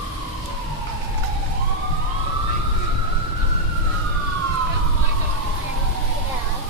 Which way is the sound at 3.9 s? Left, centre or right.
Right.